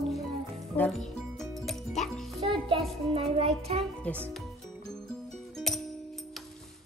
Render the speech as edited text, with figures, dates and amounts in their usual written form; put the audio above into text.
Done. So that's my right hand? Yes.